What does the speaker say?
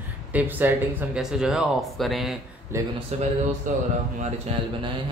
Tip settings हम कैसे जो है ऑफ करें। लेकिन उससे पहले दोस्तों, अगर आप हमारे चैनल पर नए हैं।